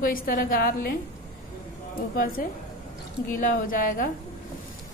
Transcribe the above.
को इस तरह गार लें, ऊपर से गीला हो जाएगा।